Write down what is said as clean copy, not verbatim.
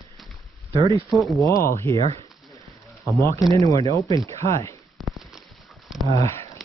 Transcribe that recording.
30-foot wall here. I'm walking into an open cut.